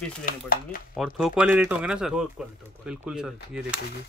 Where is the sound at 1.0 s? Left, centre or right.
Centre.